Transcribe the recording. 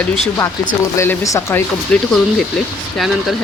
दिवशी बाकीचे उरलेले मी सकाळी कंप्लीट करून घेतले. त्यानंतर.